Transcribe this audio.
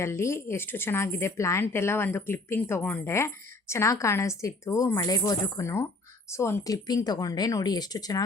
ಅಲ್ಲಿ ಎಷ್ಟು ಚೆನ್ನಾಗಿದೆ ಪ್ಲ್ಯಾಂಟ್ ಎಲ್ಲ. ಒಂದು ಕ್ಲಿಪ್ಪಿಂಗ್ ತೊಗೊಂಡೆ, ಚೆನ್ನಾಗಿ ಕಾಣಿಸ್ತಿತ್ತು ಮಳೆಗೂ ಅದಕ್ಕೂ. ಸೊ ಒಂದು ಕ್ಲಿಪ್ಪಿಂಗ್ ತೊಗೊಂಡೆ, ನೋಡಿ ಎಷ್ಟು ಚೆನ್ನಾಗಿ.